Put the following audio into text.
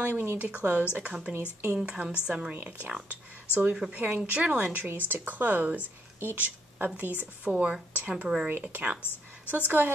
We need to close a company's income summary account. So we'll be preparing journal entries to close each of these four temporary accounts. So let's go ahead.